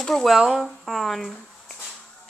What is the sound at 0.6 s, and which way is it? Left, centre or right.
Speech, centre.